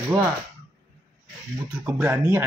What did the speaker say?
Gue butuh keberanian.